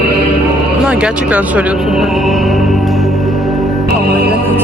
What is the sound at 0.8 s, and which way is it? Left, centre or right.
A woman's voice, centre.